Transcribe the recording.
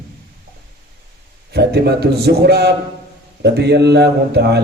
ফাতিমাতুজ জোহরা রাদিয়াল্লাহু তাআলা।